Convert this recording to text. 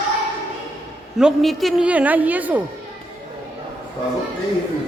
Nog niet in hier, na hier zo. Staat op 9 uur.